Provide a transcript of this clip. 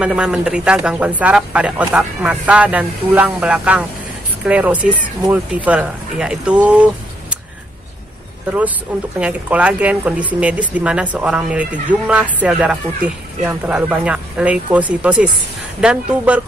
Teman-teman menderita gangguan saraf pada otak, mata, dan tulang belakang, sklerosis multiple, yaitu. Terus untuk penyakit kolagen, kondisi medis di mana seorang memiliki jumlah sel darah putih yang terlalu banyak, leukositosis, dan tuberkulosis.